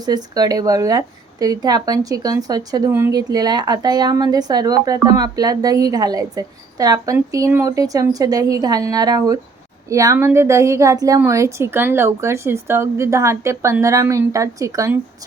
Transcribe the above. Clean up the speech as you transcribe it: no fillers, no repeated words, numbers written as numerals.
प्रोसेसकडे वळूयात. तर इथे आपण चिकन स्वच्छ धुवून घेतलेलं आहे. आता यामध्ये सर्वप्रथम आपल्याला दही घालायचं आहे. तर आपण 3 मोठे चमचे दही घालणार आहोत. यामध्ये दही घातल्यामुळे चिकन लवकर शिजतं. अगदी 10 ते 15 मिनिटात चिकन.